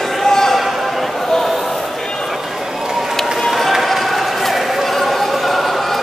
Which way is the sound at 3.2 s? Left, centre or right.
Centre.